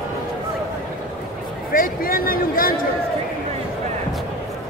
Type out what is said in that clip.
Fake pierna y un gancho.